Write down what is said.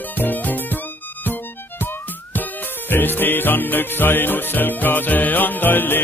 Eestis on üksainus selka, see on Tallinn.